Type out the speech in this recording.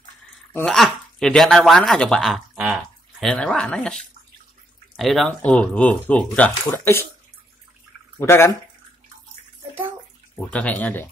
Enggak ah, gedean arwana coba ah. Ah, gedean arwana ya. Ayo dong. Oh, udah. Udah kan? Udah. Udah kayaknya deh.